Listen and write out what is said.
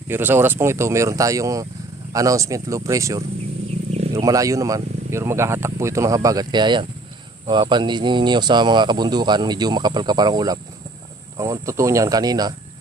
Pero sa oras pong ito, meron tayong announcement low pressure. Pero malayo naman, pero maghahatak po ito ng habagat. Kaya yan, mapapansin niyo sa mga kabundukan, medyo makapal-kapal ang ulap. Ang totoo niyan kanina,